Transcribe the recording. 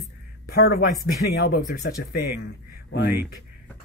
Part of why spinning elbows are such a thing. Like,